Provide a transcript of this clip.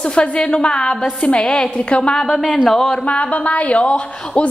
Fazer numa aba simétrica, uma aba menor, uma aba maior.